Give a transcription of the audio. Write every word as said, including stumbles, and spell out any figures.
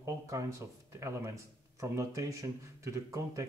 All kinds of elements, from notation to the context.